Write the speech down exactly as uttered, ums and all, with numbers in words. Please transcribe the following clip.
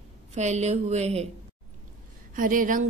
फैले हुए हैं। हरे रंग।